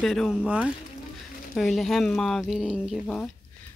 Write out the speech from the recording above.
Beron var. Böyle hem mavi rengi var.